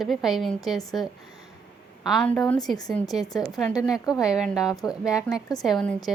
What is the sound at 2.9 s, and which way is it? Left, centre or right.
A woman's voice, centre.